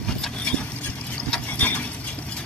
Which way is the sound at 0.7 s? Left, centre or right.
Left.